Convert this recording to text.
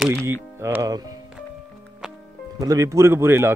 कोई मतलब ये पूरे के पूरे इलाके।